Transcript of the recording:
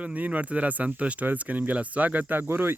ನೀನು ನೋಡ್ತಿದ್ದೀರಾ ಸಂತೋಷ್ ಸ್ಟೋರೀಸ್ಗೆ ನಿಮಗೆಲ್ಲ ಸ್ವಾಗತ ಗುರು.